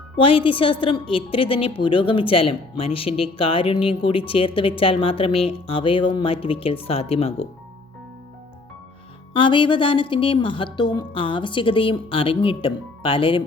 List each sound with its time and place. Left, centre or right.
0.2 s a woman's voice: centre
9.3 s a woman's voice: centre